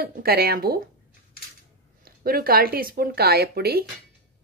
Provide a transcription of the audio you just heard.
കരയാമ്പൂ, ഒരു 1/4 ടീസ്പൂൺ കായപ്പൊടി.